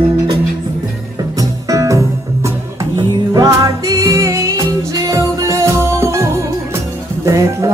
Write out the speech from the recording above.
You are the angel glow that.